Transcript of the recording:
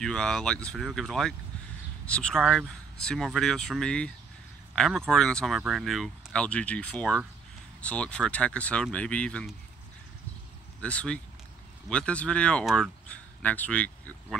You like this video, give it a like, subscribe, see more videos from me. I am recording this on my brand new LG G4, so look for a Techisode, maybe even this week with this video or next week.